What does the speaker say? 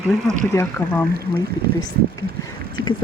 Особлива подяка вам, мої підписники. Тільки